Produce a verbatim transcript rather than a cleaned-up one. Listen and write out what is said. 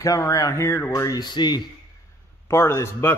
Come around here to where you see part of this bucket.